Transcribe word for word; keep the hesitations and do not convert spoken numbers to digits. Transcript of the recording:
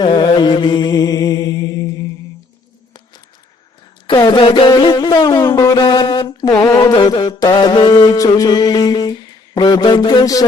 നീ. കഥകളി തമ്പുരാൻ മോദത്താലേ ചൊല്ലി മൃദംഗ.